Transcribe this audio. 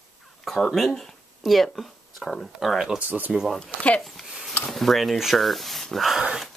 Cartman? Yep. It's Cartman. All right, let's move on. Okay. Brand new shirt. No.